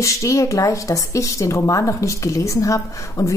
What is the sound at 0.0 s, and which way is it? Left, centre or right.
Speech, left.